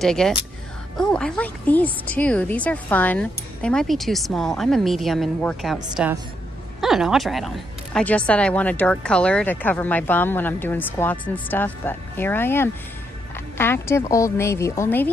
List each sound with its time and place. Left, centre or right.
0.0 s a woman's voice: centre